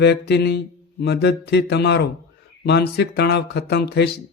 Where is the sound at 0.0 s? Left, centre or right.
Left.